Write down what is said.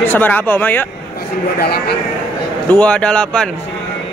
Sabaraha, Oma, ya? Kasih 28. 28.